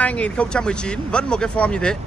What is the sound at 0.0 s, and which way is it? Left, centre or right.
A man's voice, centre.